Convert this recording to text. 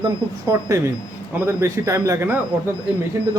একদম খুব শর্ট টাইমে, আমাদের বেশি টাইম লাগে না। অর্থাৎ এই মেশিনটা।